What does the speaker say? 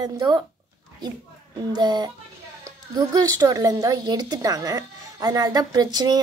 இருந்தோ இந்த கூகுள் ஸ்டோர்லேருந்தோ எடுத்துட்டாங்க. அதனால தான் பிரச்சனையே.